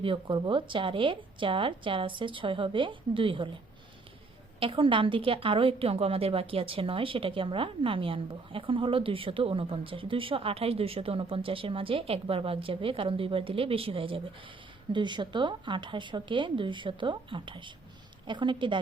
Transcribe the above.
বিয়োগ করব, 4-এর 4, 4 আছে 6 হবে 2 হলে। এখন ডান দিকে আরও একটি অঙ্ক আমাদের বাকি আছে 9, সেটাকে আমরা নামিয়ে আনবো। এখন হলো 249, 228 249-এর মাঝে একবার ভাগ যাবে, কারণ দুইবার দিলে বেশি হয়ে যাবে। 228কে 228। এখন একটি দাগ।